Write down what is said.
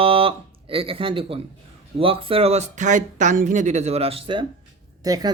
এখানে দেখুন ওয়াকফের অবস্থায় তানভিনে দুইটা জবর আসছে, তো এখানে।